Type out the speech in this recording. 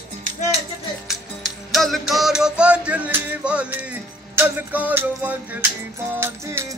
للکارو وانجھلی والی، للکارو وانجھلی والی۔